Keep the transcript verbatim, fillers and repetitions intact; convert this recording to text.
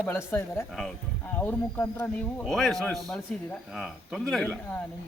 ಬಳಸ್ತಾ ಇದ್ದಾರೆ. ಹೌದು. ಆ, ಅವ್ರ ಮುಖಾಂತರ ನೀವು ಓ, yes, yes. ಬಳಸಿದ್ದೀರಾ. ಹಾಂ, ತೊಂದರೆ ಇಲ್ಲ. ನಿಮ್ಗೆ.